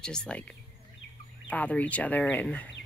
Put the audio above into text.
Just like bother each other and